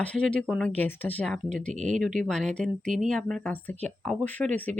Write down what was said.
বাসায় যদি কোনো গেস্ট আসে, আপনি যদি এই রুটি বানিয়ে দেন, তিনি আপনার কাছ থেকে অবশ্যই রেসিপি।